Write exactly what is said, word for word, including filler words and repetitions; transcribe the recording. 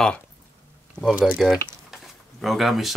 Ah, love that guy. Bro got me so.